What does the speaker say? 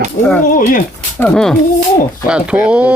โอ้ย โอ้ ปาโถ